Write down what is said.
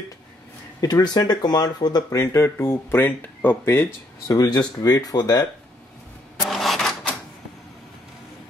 It will send a command for the printer to print a page. So we'll just wait for that.